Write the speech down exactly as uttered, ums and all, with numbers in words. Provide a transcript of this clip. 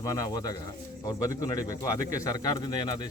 ಯಜಮಾನ ಹೋದಾಗ ಅವ್ರ ಬದುಕು ನಡಿಬೇಕು. ಅದಕ್ಕೆ ಸರ್ಕಾರದಿಂದ ಏನಾದೇಶ.